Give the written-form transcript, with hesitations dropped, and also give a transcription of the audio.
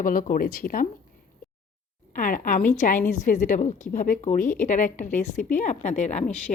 করেছিলাম। আর আমি Chinese vegetable কিভাবে করি এটার একটা রেসিপি আপনাদের আমি।